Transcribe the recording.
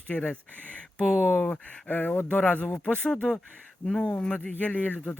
Раз по одноразову посуду. Ну, ми еле-еле.